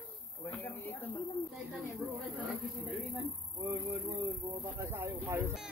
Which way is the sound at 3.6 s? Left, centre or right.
Right.